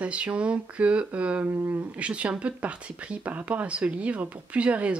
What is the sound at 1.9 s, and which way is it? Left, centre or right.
Speech, right.